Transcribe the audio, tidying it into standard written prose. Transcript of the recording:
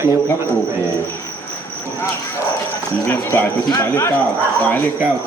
ลงครับโอ้โห พรีเมียมจ่ายไปที่หมายเลข9หมายเลข9